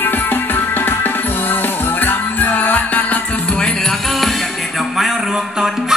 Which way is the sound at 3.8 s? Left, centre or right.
Centre.